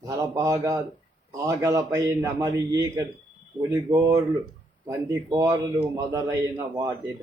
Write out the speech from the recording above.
తలపాగాలు, పాగలపై నెమలి ఈకలు, పులిగోర్లు, పందికోరలు మొదలైన వాటి.